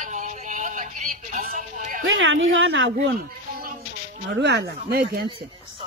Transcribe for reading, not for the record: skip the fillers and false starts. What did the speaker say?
Kwenye n'ihe ọ na-agwa unu, nọruo ala na-ege ntị.